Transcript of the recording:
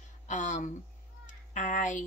I